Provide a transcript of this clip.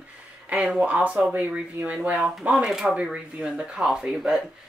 And we'll also be reviewing, well, Mommy will probably be reviewing the coffee, but